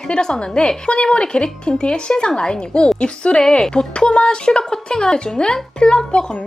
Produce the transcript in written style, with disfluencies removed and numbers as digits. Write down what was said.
해드렸었는데 토니모리 게릿 틴트의 신상 라인이고 입술에 도톰한 슈가 코팅을 해주는 plumper.